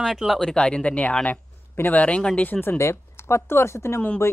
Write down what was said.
ആയിട്ടുള്ള ഒരു കാര്യം തന്നെയാണ്. പിന്നെ വേറെയും കണ്ടീഷൻസ് ഉണ്ട്. 10 വർഷത്തിന് മുമ്പ്.